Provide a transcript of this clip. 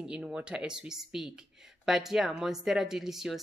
In water as we speak. But yeah, Monstera Deliciosa.